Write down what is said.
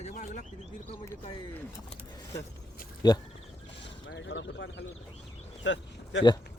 या. या.